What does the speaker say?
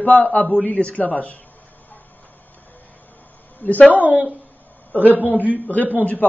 Pas aboli l'esclavage? Les savants ont répondu.